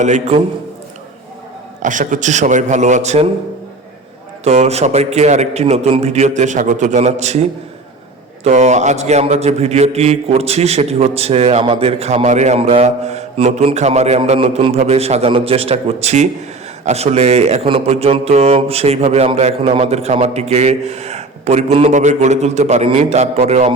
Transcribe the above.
আলাইকুম। আশা করছি সবাই ভালো আছেন। তো সবাইকে আরেকটি নতুন ভিডিওতে স্বাগত জানাচ্ছি। তো আজকে আমরা যে ভিডিওটি করছি সেটি হচ্ছে আমাদের খামারে আমরা নতুন খামারে আমরা নতুনভাবে সাজানোর চেষ্টা করছি। আসলে এখনো পর্যন্ত সেইভাবে আমরা এখন আমাদের খামারটিকে পরিপূর্ণভাবে গড়ে তুলতে পারিনি, তারপরেও।